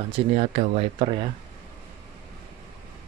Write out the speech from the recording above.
Sini ada wiper ya.